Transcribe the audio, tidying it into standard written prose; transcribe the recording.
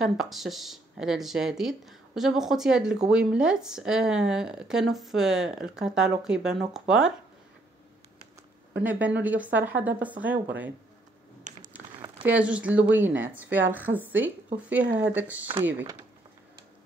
كنبقشش على الجديد. وجابوا خوتي هاد القويملات، كانوا في الكاتالوج كيبانوا كبار، وأنا بانوا ليا بصراحة دابا صغيورين. فيها جوج اللوينات، فيها الخزي وفيها هذاك الشيبي.